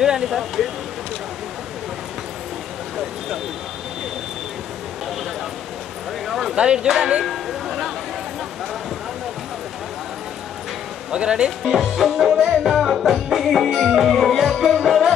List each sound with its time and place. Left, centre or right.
0.0 s speech: centre
6.2 s a sound: centre
6.5 s speech: centre
7.2 s a sound: centre
11.1 s speech: centre
11.7 s music: centre